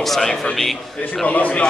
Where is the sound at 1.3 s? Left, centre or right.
Left.